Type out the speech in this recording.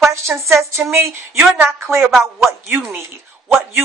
Question says to me, you're not clear about what you need, what you